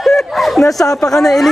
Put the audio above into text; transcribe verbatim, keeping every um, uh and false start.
Nasapa ka na, Eli.